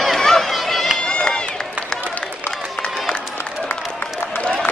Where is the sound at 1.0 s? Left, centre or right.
Left.